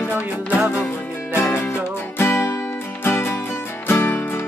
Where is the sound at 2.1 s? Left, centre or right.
Left.